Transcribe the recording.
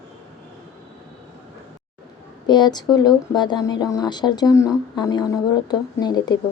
পেঁয়াজগুলো বাদামি রং আসার জন্য আমি অনবরত নেড়ে দেব।